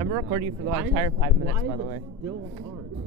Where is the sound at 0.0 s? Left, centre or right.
Centre.